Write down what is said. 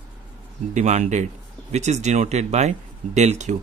demanded, which is denoted by del Q.